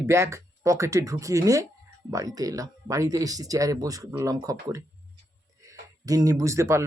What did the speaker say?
Bag পকেটে ঢুকিয়ে নিয়ে বাড়িতে এলাম। বাড়িতে এসে চেয়ারে বসে পড়লাম খপ করে। গিন্নি বুঝতে পারল।